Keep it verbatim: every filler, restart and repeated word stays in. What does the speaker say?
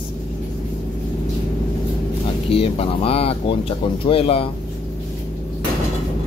Aquí en Panamá, Concha Conchuela.